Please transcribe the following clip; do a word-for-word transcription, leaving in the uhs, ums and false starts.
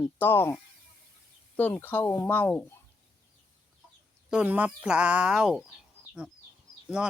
ต้อง ต้นข้าวเม่า ต้นมะพร้าว นอน